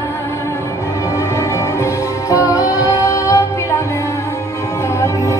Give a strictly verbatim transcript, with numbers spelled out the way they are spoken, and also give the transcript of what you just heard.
Copila mea.